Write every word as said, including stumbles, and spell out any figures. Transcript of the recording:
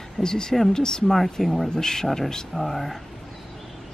As you see, I'm just marking where the shutters are.